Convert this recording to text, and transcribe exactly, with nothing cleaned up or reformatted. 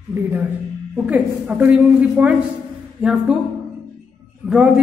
D dash. Okay, after removing the points, you have to draw the